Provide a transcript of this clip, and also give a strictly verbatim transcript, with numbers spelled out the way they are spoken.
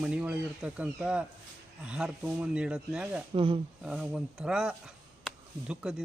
ಮನೆಯೊಳಗಿರ್ತಕ್ಕಂಥ ಆಹಾರ ತೊಗೊಂಬಂದು ನೀಡತ್ನ್ಯಾಗ ಒಂಥರ ದುಃಖದಿಂದ.